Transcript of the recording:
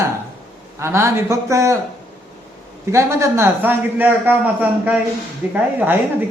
आणि आम्ही फक्त ते काय म्हणतात ना, सांगितल्या कामाचा आणि काय ते काय आहे ना ते.